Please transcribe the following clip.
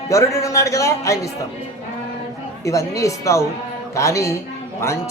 గరుడు ఉన్నాడు కదా, ఆయన ఇస్తాం. ఇవన్నీ ఇస్తావు, కానీ.